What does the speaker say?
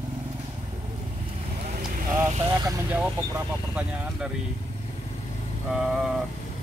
Saya akan menjawab beberapa pertanyaan dari.